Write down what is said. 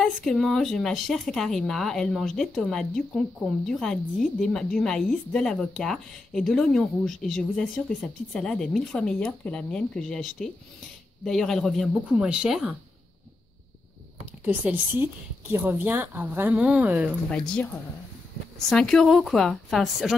Ce que mange ma chère Karima, elle mange des tomates, du concombre, du radis, du maïs, de l'avocat et de l'oignon rouge. Et je vous assure que sa petite salade est 1000 fois meilleure que la mienne que j'ai achetée. D'ailleurs, elle revient beaucoup moins chère que celle-ci qui revient à vraiment, on va dire, 5 euros quoi. Enfin, j'en